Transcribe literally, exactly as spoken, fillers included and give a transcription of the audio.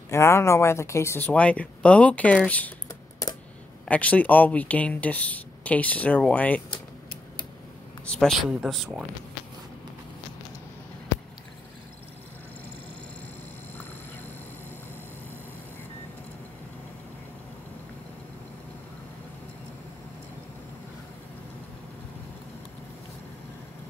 And I don't know why the case is white, but who cares? Actually, all WeGame disc cases are white. Especially this one.